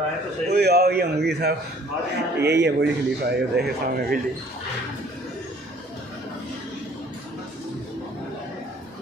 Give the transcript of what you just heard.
ओए आओ ये मुगी साहब, यही है बुर्ज खलीफा, ये देखे सामने बिल्डिंग।